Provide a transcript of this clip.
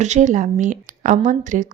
ऊर्जेला मी आमंत्रित.